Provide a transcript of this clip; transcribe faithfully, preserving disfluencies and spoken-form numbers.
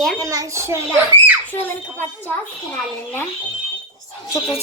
Hemen şöyle. Şuraları kapatacağız kenarlarını. Çok da.